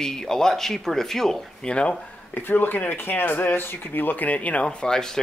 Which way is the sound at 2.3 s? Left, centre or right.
Left.